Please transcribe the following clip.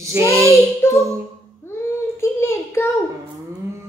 Jeito. Que legal.